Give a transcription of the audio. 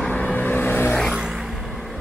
(no speech)